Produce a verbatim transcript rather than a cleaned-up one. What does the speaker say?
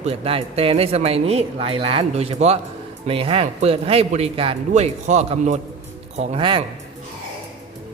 เปิดได้ แต่ในสมัยนี้หลายร้านโดยเฉพาะในห้างเปิดให้บริการด้วยข้อกำหนดของห้าง